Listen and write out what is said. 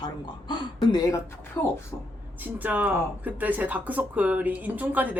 바른 거야. 근데 얘가 표가 없어. 진짜 그때 제 다크서클이 인중까지.